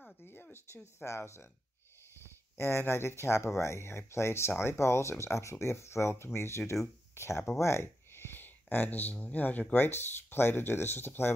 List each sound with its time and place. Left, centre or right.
0.2 s a sound: left
0.9 s speech: left
2.5 s speech: left
7.6 s a sound: left
9.1 s speech: left
9.8 s speech: left